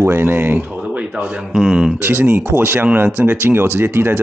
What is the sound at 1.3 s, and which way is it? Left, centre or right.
Speech, centre.